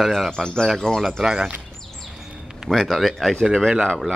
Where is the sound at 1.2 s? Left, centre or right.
Right.